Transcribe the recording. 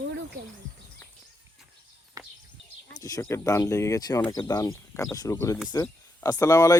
কৃষকের ধান লেগে গেছে, অনেকে ধান কাটা শুরু করে দিছে। আসসালামু আলাইকুম।